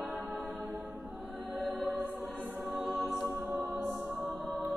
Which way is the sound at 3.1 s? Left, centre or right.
Centre.